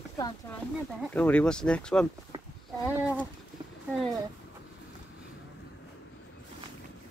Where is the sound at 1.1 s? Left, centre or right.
Centre.